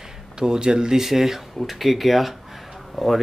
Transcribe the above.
तो जल्दी से उठ के गया और।